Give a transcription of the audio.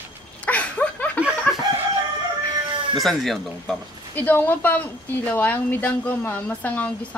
Na san ji am dongma pa masang? I dongma pa ti lou a jong midang koma masanga kisa.